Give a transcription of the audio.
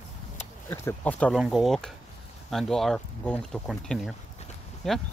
اكتب after long walk and we are going to continue. Yeah.